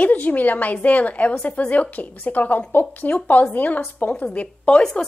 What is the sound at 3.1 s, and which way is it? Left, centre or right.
Speech, left.